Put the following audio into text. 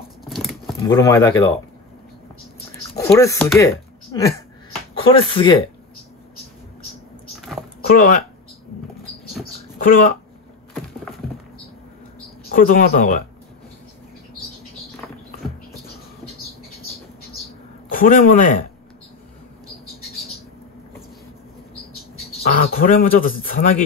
ブルマイだけど。これすげえ。これすげえ。これは、これは、これどうなったのこれ。これもね、ああ、これもちょっとさなぎ。